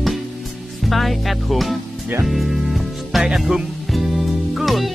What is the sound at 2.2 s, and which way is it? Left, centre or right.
Music, centre.